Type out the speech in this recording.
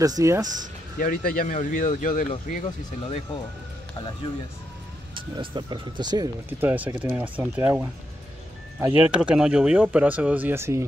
3 días. Y ahorita ya me olvido yo de los riegos y se lo dejo a las lluvias. Está perfecto, sí, aquí todavía sé que tiene bastante agua. Ayer creo que no llovió, pero hace 2 días sí.